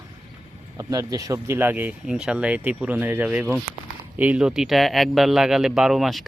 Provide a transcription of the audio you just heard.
আপনার যে সবজি লাগে ইনশাল্লাহ এতেই পূরণ হয়ে যাবে। এবং এই লতিটা একবার লাগালে 12 মাস।